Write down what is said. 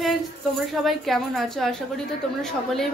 Friends, তোমরা সবাই কেমন আছো? আশা করি তো তোমরা সকলেই।